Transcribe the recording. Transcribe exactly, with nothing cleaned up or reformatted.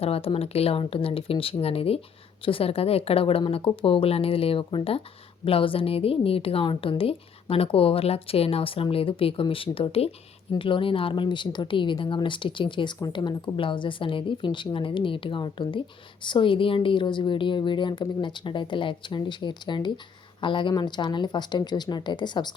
తర్వాత మనకి ఇలా ఉంటుందండి ఫినిషింగ్ అనేది. చూసారు కదా, ఎక్కడ కూడా మనకు పోగులు అనేది లేవకుండా బ్లౌజ్ అనేది నీట్గా ఉంటుంది. మనకు ఓవర్లాక్ చేయని అవసరం లేదు పీకో మిషన్ తోటి. ఇంట్లోనే నార్మల్ మిషన్ తోటి ఈ విధంగా మనం స్టిచ్చింగ్ చేసుకుంటే మనకు బ్లౌజెస్ అనేది ఫినిషింగ్ అనేది నీట్గా ఉంటుంది. సో ఇది అండి ఈరోజు వీడియో. వీడియో కనుక మీకు నచ్చినట్టయితే లైక్ చేయండి, షేర్ చేయండి. అలాగే మన ఛానల్ని ఫస్ట్ టైం చూసినట్టయితే సబ్స్క్రైబ్.